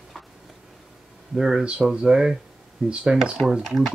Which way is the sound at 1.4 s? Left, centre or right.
Centre.